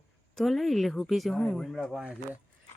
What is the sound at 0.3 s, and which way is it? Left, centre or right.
Speech, centre.